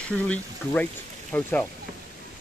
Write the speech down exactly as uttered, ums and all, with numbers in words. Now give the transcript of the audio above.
Truly great hotel.